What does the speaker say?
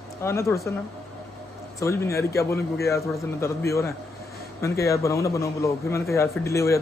हाँ ना थोड़ा सा ना समझ भी नहीं आ रही क्या बोलूँ, क्योंकि यार थोड़ा सा ना दर्द भी हो रहा है। मैंने कहा यार बनाऊँ ना बनाऊँ ब्लॉग, फिर मैंने कहा यार फिर डिले हो।